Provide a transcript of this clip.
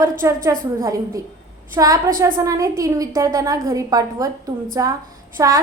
चर्चा सुरू झाली होती. शाळा प्रशासनाने तीन विद्यार्थ्यांना घरी पाठवत तुमचा शाळा.